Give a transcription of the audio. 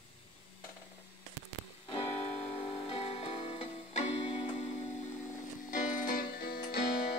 (no speech)